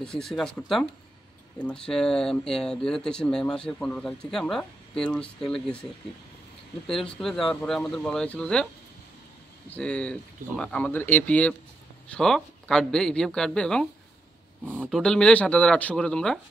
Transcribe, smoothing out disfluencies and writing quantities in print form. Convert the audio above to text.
বেসিক্সে কাজ করতাম। এই মাসে 2023-এর মে মাসের 15 তারিখ থেকে আমরা পেরুল স্কেলে গেছি আর কি। কিন্তু পেরুল স্কেলে যাওয়ার পরে আমাদের বলা হয়েছিল যে আমাদের এপিএফ সহ কাটবে, ইপিএফ কাটবে এবং টোটাল মিলে 7,800 করে তোমরা।